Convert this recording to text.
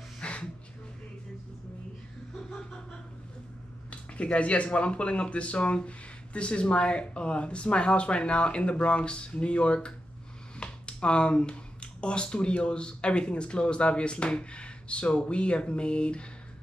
Don't pay attention to me. Okay, guys, yes, while I'm pulling up this song, this is my house right now in the Bronx, New York. All studios, everything is closed, obviously. So we have made